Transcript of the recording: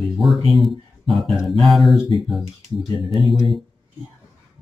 Working. Not that it matters because we did it anyway. Yeah.